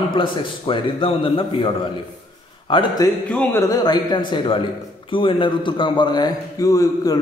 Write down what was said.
Plus X square. இதுதான் வந்து என்ன பியோட வேல்யூ. அடுத்து கியூங்கிறது right hand side value. Q என்ன கொடுத்துருக்காங்க பாருங்க, Q equal.